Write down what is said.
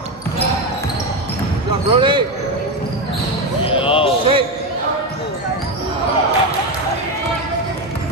Good job, Brody. Yo. Take.